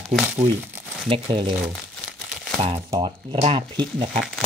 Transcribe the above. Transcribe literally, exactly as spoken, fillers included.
ปุ้มปุ้ยแมคเคอเรล ปลาซอสราดพริกนะครับ